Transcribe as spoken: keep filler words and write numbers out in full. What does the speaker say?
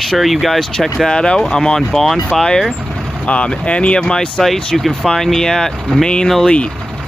Sure you guys check that out. I'm on Bonfire. Um, any of my sites you can find me at Maine Elite.